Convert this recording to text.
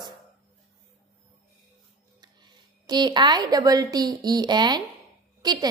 Kitten, kitten.